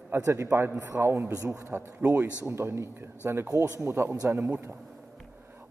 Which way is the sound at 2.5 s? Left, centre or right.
Right.